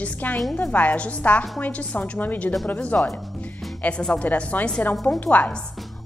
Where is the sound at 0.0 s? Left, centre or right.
Left.